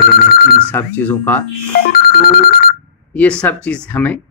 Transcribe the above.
में, इन सब चीज़ों का। तो ये सब चीज़ हमें।